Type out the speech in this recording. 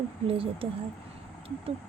ভুলে যেতে হয়। কিন্তু।